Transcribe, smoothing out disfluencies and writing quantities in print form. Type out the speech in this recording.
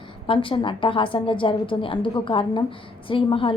Function అట్టహాసంగా జరుగుతుంది. అందుకు కారణం శ్రీ మహాలక్ష్మి.